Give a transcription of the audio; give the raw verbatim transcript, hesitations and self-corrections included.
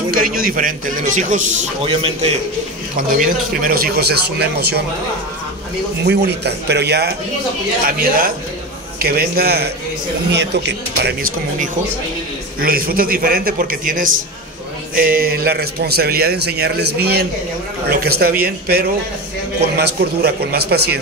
Un cariño diferente, el de los hijos, obviamente, cuando vienen tus primeros hijos es una emoción muy bonita, pero ya a mi edad, que venga un nieto que para mí es como un hijo, lo disfrutas diferente porque tienes eh, la responsabilidad de enseñarles bien lo que está bien, pero con más cordura, con más paciencia.